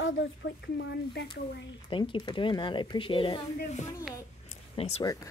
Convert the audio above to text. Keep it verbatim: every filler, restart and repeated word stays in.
All those Pokemon back away. Thank you for doing that. I appreciate it. Number twenty-eight. Nice work.